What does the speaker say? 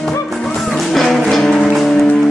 (no speech)